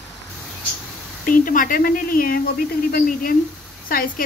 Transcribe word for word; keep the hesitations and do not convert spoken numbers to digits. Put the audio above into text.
तीन टमाटर मैंने लिए हैं, वो भी तकरीबन मीडियम साइज़ के।